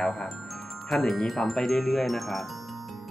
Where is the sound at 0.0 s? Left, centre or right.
Centre.